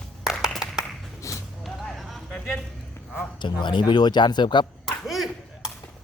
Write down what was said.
จังหวะนี้ไปดูอาจารย์เสิร์ฟครับ